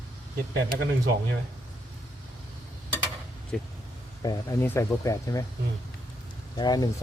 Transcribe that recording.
78แล้วก็12ใช่ไหม 7 8อันนี้ใส่เบอร์8ใช่ไหม อืม แล้ว1